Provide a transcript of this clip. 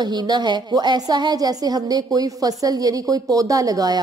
महीना है वो ऐसा है जैसे हमने कोई फसल यानी कोई पौधा लगाया।